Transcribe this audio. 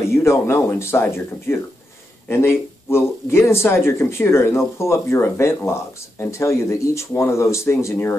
You don't know inside your computer. And they will get inside your computer and they'll pull up your event logs and tell you that each one of those things in your